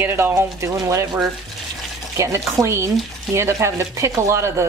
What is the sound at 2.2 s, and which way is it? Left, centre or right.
Speech, right.